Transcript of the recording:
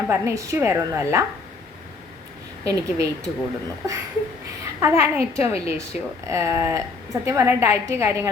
പറഞ്ഞ ഇഷ്യൂ വേറെ ഒന്നുമല്ല, എനിക്ക് വെയിറ്റ് കൂടുന്നു. അതാണ് ഏറ്റവും വലിയ ഇഷ്യൂ. സത്യം പറഞ്ഞാൽ ഡയറ്റ് കാര്യങ്ങൾ.